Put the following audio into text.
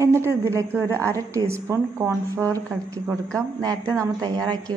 എന്നിട്ട് ഇതിലേക്ക് ഒരു അര ടീസ്പൂൺ കോൺഫ്ലവർ കലക്കി കൊടുക്കാം. നേരത്തെ നമ്മൾ തയ്യാറാക്കി.